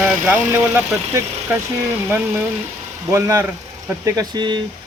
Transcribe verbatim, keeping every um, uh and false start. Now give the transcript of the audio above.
Ground लेवलला प्रत्येकाशी मन मिळून बोलणार, प्रत्येकाशी.